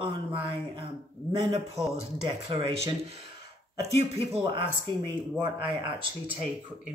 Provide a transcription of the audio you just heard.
On my menopause declaration, a few people were asking me what I actually take in